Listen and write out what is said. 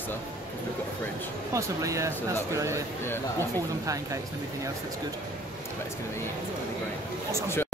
Stuff, because we've got a fridge. Possibly, yeah. That's a good So that way, idea. Yeah. Waffles and pancakes and everything else, that's good. But it's gonna be great. Awesome.